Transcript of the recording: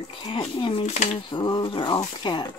Cat images, those are all cats.